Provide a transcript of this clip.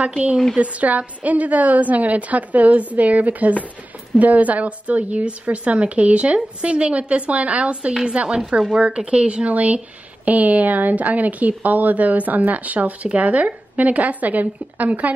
Tucking the straps into those. I'm going to tuck those there because those I will still use for some occasion. Same thing with this one. I also use that one for work occasionally, and I'm going to keep all of those on that shelf together. I'm going to guess like I'm kind